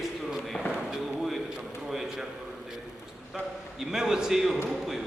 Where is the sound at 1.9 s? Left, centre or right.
Centre.